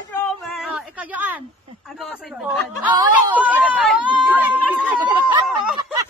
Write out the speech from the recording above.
Romance. Oh, ikaw, Joanne. Ano kasunod? Oo.